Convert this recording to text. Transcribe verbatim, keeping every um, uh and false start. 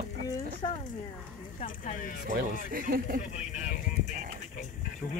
云上面，云上看日出。 Spoilers.